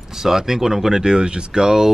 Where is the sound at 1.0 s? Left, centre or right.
Right.